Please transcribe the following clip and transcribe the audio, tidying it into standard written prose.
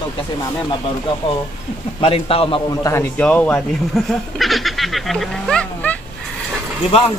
Kasi mamaya mabarog ako. Maling tao mapuntahan ni Jowa, di ba? Di ba ang